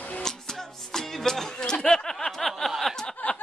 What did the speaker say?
What's up, Steve?